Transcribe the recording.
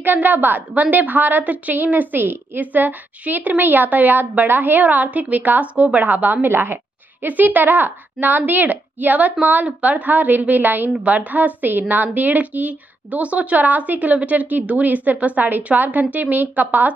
Secunderabad Vande Bharat train से इस क्षेत्र में यातायात बढ़ा है और आर्थिक विकास को बढ़ावा मिला है। इसी तरह नांदेड़ यवतमाल वर्धा रेलवे लाइन वर्धा से नांदेड़ की 284 किलोमीटर की दूरी सिर्फ 4.5 घंटे में कपास।